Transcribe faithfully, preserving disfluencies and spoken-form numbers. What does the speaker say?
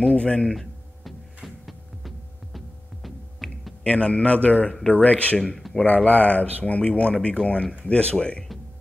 Moving in another direction with our lives when we want to be going this way.